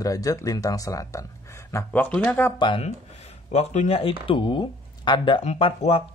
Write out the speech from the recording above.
Derajat lintang selatan. Nah, waktunya kapan? Waktunya itu ada 4 waktu.